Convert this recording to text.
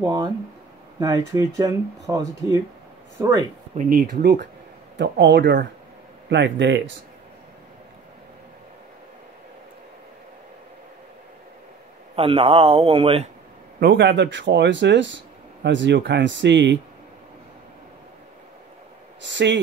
1, nitrogen positive 3. We need to look the order like this. And now when we look at the choices, as you can see, C.